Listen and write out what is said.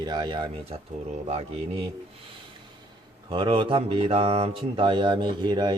기라야미 자투르바기니 허로담비담 친다야미.